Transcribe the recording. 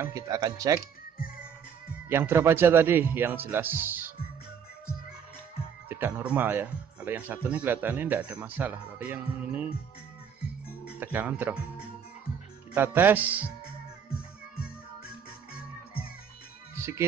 Kita akan cek yang drop aja tadi, yang jelas tidak normal ya. Kalau yang satu ini kelihatannya tidak ada masalah, tapi yang ini tegangan drop. Kita tes.